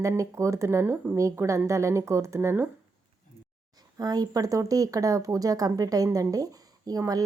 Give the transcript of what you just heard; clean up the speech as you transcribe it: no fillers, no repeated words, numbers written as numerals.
అందరినీ కోరుతున్నాను, మీకు కూడా అందాలని కోరుతున్నాను. ఇప్పటితోటి ఇక్కడ పూజ కంప్లీట్ అయిందండి. ఇక మళ్ళీ.